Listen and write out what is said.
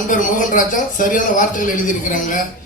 நண்பர் மோகன்ராஜா சரியான வார்த்தைகள் எழுதியிருக்கிறாங்க.